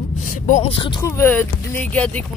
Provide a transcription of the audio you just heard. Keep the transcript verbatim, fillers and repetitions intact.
Bon, on se retrouve euh, les gars dès qu'on